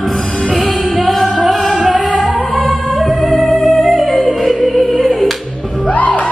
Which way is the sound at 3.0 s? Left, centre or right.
Centre.